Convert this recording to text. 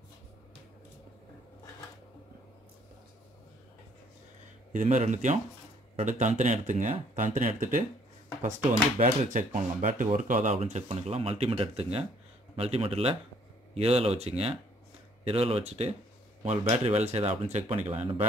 இதுமாதிரி ரெண்டுத்தையும் ரெண்டு தனித்தனியாக எடுத்துங்க. தனித்தனியாக எடுத்துகிட்டு ஃபஸ்ட்டு வந்து பேட்டரி செக் பண்ணலாம். பேட்டரி ஒர்க் ஆகுதா அப்படின்னு செக் பண்ணிக்கலாம். மல்டிமீட்டர் எடுத்துங்க. மல்டிமீட்டரில் 20 வச்சுங்க. 20 வச்சுட்டு முதல்ல பேட்டரி வேலை செய்யுதா அப்படின்னு செக் பண்ணிக்கலாம். ஏன்னா